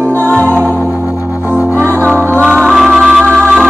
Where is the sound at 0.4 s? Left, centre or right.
Right.